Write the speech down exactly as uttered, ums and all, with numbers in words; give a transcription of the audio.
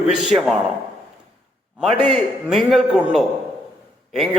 വിഷയമാണോ? മടി നിങ്ങൾക്കുണ്ടോ? എങ്കിൽ.